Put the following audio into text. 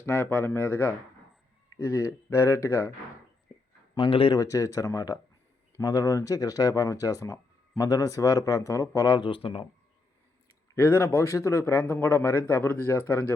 కృష్ణాయపాలెం మీదుగా ఇది డైరెక్ట్గా మంగళగిరి వచ్చేయచ్చు అనమాట. మందడం నుంచి కృష్ణాయపాలెం వచ్చేస్తున్నాం. మందడం శివారు ప్రాంతంలో పొలాలు చూస్తున్నాం. ఏదైనా భవిష్యత్తులో ఈ ప్రాంతం కూడా మరింత అభివృద్ధి చేస్తారని.